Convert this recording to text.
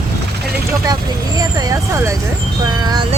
એટલે જો કે આપણે લઈએ તો એ અસલ જ હોય, પણ.